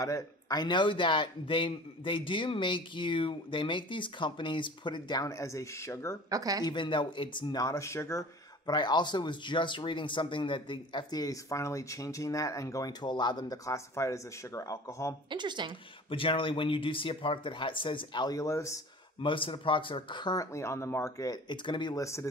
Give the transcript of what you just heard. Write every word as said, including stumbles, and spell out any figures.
It. I know that they, they do make you, they make these companies put it down as a sugar. Okay. Even though it's not a sugar. But I also was just reading something that the F D A is finally changing that and going to allow them to classify it as a sugar alcohol. Interesting. But generally, when you do see a product that ha- says allulose, most of the products that are currently on the market, it's gonna be listed